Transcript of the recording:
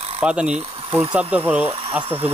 পাদানি ফুল চাপ দেওয়ার পরেও আস্তে আস্তে।